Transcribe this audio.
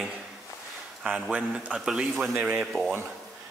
And I believe when they're airborne,